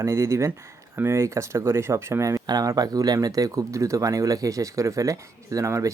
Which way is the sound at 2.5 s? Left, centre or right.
Right.